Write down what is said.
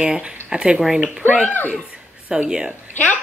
And I take Rain to practice. So yeah.